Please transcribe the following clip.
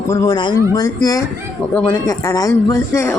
অপূর্ব rhymes বলছে, ওকে বলেছে একটা রাইমস বলতে।